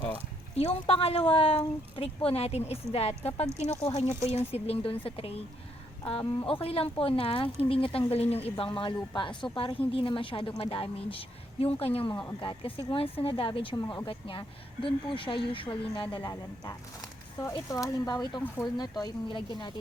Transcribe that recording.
Yung pangalawang trick po natin is that kapag kinukuha nyo po yung seedling doon sa tray, okay lang po na hindi nyo tanggalin yung ibang mga lupa. So para hindi na masyadong madamage yung kanyang mga ugat. Kasi once na na-damage yung mga ugat niya, doon po siya usually na nalalanta. So ito, halimbawa itong hole na to, yung nilagyan natin.